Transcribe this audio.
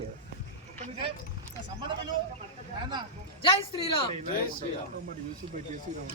Jai Sriram.